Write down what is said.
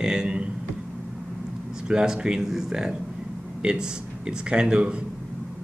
In splash screens is that it's kind of